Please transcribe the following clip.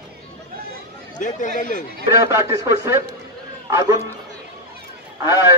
Practice করছে আগুন। হ্যাঁ।